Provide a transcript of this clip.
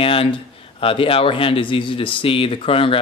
The hour hand is easy to see. The chronograph